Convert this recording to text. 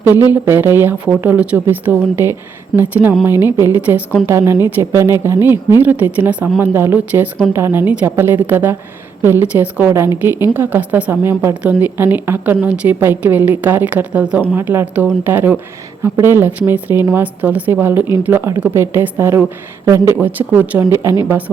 పెళ్ళిళ్ళ పేరయ్య ఫోటోలు చూపిస్తూ ఉంటే నచ్చిన అమ్మాయిని పెళ్లి చేసుకుంటానని చెప్పానే కానీ మీరు తెచ్చిన సంబంధాలు చేసుకుంటానని చెప్పలేదు కదా. పెళ్లి చేసుకోవడానికి ఇంకా కాస్త సమయం పడుతుంది అని అక్కడి నుంచి పైకి వెళ్ళి కార్యకర్తలతో మాట్లాడుతూ ఉంటారు. అప్పుడే లక్ష్మి, శ్రీనివాస్, తులసి వాళ్ళు ఇంట్లో అడుగు పెట్టేస్తారు. రండి వచ్చి కూర్చోండి అని.